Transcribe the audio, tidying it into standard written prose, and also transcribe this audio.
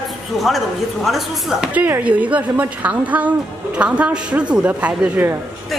做好的东西，做好的熟食。这儿有一个什么长汤始祖的牌子是？对。